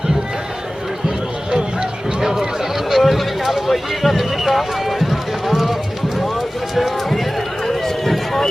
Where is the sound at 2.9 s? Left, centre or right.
Centre.